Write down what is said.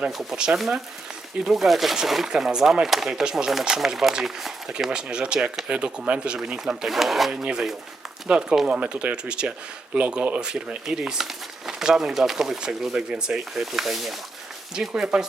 Ręku potrzebne. I druga jakaś przegródka na zamek. Tutaj też możemy trzymać bardziej takie właśnie rzeczy jak dokumenty, żeby nikt nam tego nie wyjął. Dodatkowo mamy tutaj oczywiście logo firmy Iris. Żadnych dodatkowych przegródek więcej tutaj nie ma. Dziękuję Państwu.